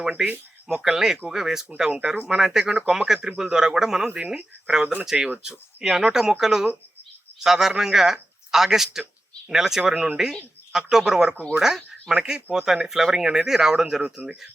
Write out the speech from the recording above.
వంటి మొక్కల్ని ఎక్కువగా వేసుకుంటూ ఉంటారు. మన అంతేకాకుండా కొమ్మ కత్తిరింపుల ద్వారా కూడా మనం దీన్ని ప్రవర్ధన చేయవచ్చు. ఈ అనోటా మొక్కలు సాధారణంగా ఆగస్ట్ నెల చివరి నుండి అక్టోబర్ వరకు కూడా మనకి పూత ఫ్లవరింగ్ అనేది రావడం జరుగుతుంది.